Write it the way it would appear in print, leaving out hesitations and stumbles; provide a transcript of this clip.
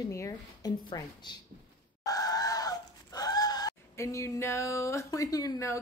Engineer in French. And you know, when you know.